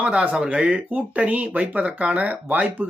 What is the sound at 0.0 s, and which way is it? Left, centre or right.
Speech, right.